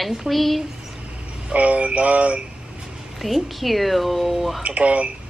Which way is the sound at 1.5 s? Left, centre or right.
Right.